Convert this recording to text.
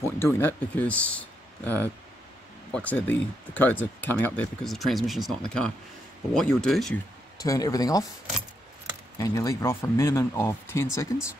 Point in doing that because, like I said, the codes are coming up there because the transmission's not in the car. But what you'll do is you turn everything off and you leave it off for a minimum of 10 seconds.